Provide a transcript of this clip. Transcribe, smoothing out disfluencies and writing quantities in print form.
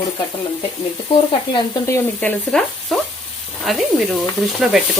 3 కట్టలు అంతే. మెంతికూర కట్టలు ఎంత ఉంటాయో మీకు తెలుసుగా, సో అది మీరు దృష్టిలో పెట్టుకో.